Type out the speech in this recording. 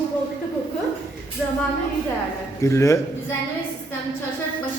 Bol kitap oku. Zamanı iyi değerlendir. Güllü. Düzenli ve sistemli çalışarak.